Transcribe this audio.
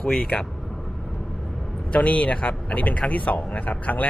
คุยกับ เจ้าหนี้นะครับ อันนี้เป็นครั้งที่2นะครับ ครั้งแรก